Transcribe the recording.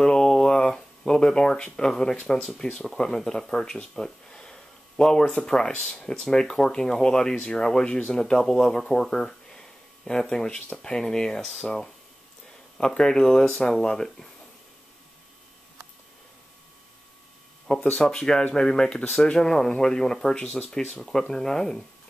Little bit more of an expensive piece of equipment that I purchased, but well worth the price. It's made corking a whole lot easier. I was using a double lever corker, and that thing was just a pain in the ass. So upgraded to this, and I love it. Hope this helps you guys maybe make a decision on whether you want to purchase this piece of equipment or not, and